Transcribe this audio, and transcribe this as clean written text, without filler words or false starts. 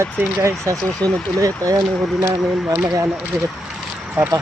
Watching guys, sa susunod ulit. Ayan, ang huli namin. Mamaya na ulit. Papa.